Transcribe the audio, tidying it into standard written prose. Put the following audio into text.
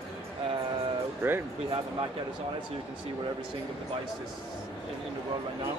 Great. We have a MAC address on it, so you can see where every single device is in the world right now.